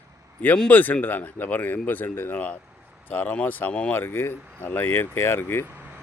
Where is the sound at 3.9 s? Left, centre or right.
Left.